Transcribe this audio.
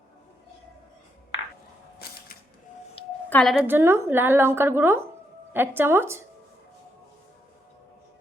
কালারের জন্য লাল লঙ্কার গুঁড়ো 1 চামচ।